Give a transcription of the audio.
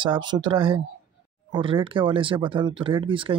साफ़ सुथरा है। और रेट के हवाले से बता दूँ तो रेट भी इसका।